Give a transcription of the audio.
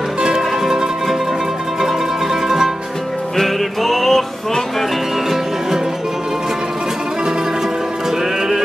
Hermoso cariño.